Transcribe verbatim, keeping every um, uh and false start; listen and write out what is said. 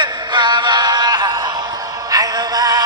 Baba. Hi, Baba.